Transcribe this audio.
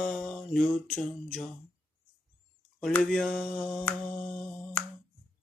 Newton-John, Olivia.